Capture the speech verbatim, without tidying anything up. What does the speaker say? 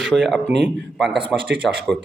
অবশ্যই আপনি পাঙ্গাস মাছটি চাষ করতে।